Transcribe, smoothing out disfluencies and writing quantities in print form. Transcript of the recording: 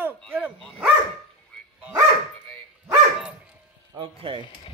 Get him. Okay.